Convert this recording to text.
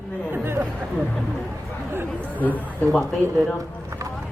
แน่ จังหวะเป๊ะเลยเนาะ